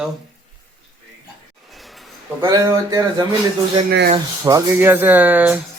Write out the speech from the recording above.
તો પેલા તો અત્યારે જમી લીધું છે ને વાગી ગયા છે.